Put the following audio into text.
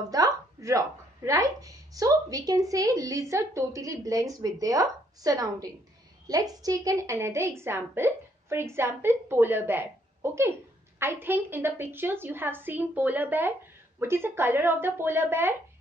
The rock, right? So we can say lizard totally blends with their surrounding. Let's take another example. For example, polar bear. Okay, I think in the pictures you have seen polar bear. What is the color of the polar bear?